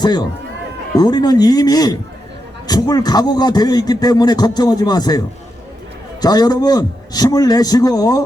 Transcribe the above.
마세요. 우리는 이미 죽을 각오가 되어 있기 때문에 걱정하지 마세요. 자, 여러분 힘을 내시고.